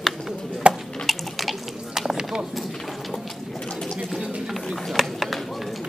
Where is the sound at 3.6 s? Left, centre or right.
Left.